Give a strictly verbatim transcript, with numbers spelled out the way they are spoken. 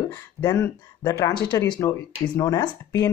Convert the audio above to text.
then the transistor is, no, is known as P N.